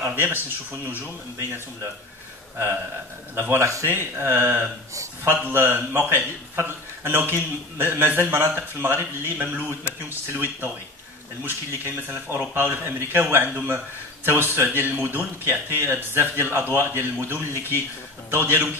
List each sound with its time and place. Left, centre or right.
0.1 s a man's voice: right
3.3 s a man's voice: right